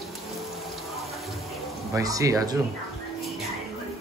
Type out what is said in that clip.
भैँसी आज।